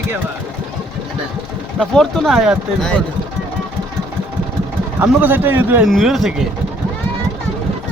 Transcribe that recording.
না পড়তো না হায়াতে। আপনাকে সেটা নিউর থেকে।